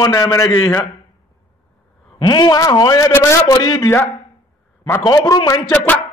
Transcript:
Na-emere gị ihe. Mmụọ ahụ onye bịaba ya kpọrọ ibi ya, maka ọ bụrụ ma nchekwa.